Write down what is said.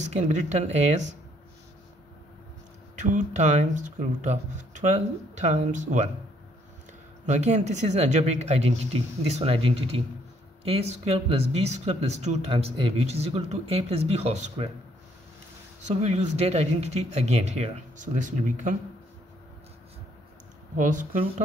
This can be written as 2 times square root of 12 times 1. Now again, this is an algebraic identity, this one identity, a square plus b square plus 2 times ab, which is equal to a plus b whole square. So we'll use that identity again here. So this will become whole square root.